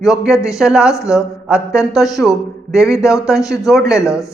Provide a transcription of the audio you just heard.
योग्य दिशेला असलं अत्यंत शुभ, देवी देवतांशी जोडलेलं.